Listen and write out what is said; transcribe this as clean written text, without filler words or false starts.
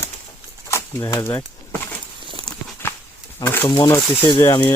দেখা যাক। আমার তো মনে হচ্ছে যে আমি।